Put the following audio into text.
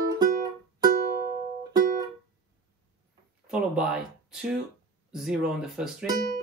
Followed by 2, 0 on the first string,